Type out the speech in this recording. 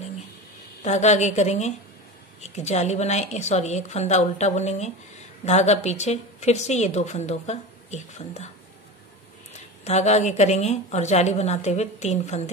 लेंगे। धागा आगे करेंगे, एक जाली बनाए, सॉरी एक फंदा उल्टा बुनेंगे, धागा पीछे, फिर से ये दो फंदों का एक फंदा, धागा आगे करेंगे और जाली बनाते हुए तीन फंदे।